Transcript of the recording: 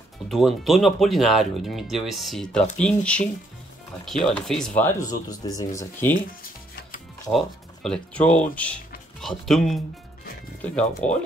Do Antônio Apolinário, ele me deu esse Trapinch. Aqui, ó, ele fez vários outros desenhos aqui. Ó, Electrode, Ratum. Muito legal. Olha